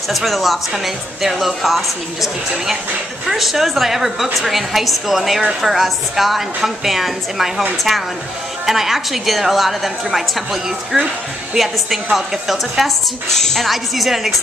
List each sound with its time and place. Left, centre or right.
0.1 s a woman's voice: centre
8.6 s a woman's voice: centre
13.3 s speech: centre
13.7 s a woman's voice: centre